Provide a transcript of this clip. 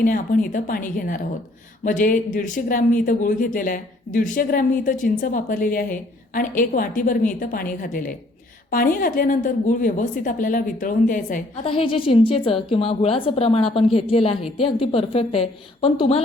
आपण इथं पाणी घेणार आहोत. म्हणजे 150 ग्रॅम मी इथं गूळ घेतलेला आहे, 150 ग्रॅम मी इथं चिंच वापरलेली आहे आणि एक वाटीभर मी इथं पाणी घातलेलं आहे. पाणी घातल्यानंतर गूळ व्यवस्थित आपल्याला वितळून द्यायचा आहे. आता हे जे चिंचेचं किंवा गुळाचं प्रमाण आपण घेतलेलं आहे ते अगदी परफेक्ट आहे, पण तुम्हाला